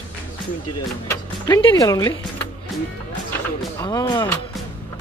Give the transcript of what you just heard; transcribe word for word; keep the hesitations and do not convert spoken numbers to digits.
Twenty riyal only. Twenty riyal only? With accessories. Ah.